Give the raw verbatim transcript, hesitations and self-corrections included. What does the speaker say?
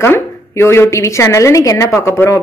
வணக்கம். YoYo TV சேனல்ல இன்னைக்கு என்ன பார்க்க போறோம்?